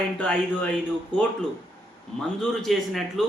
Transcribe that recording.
55 కోట్లు మంజూరు చేసినట్లు.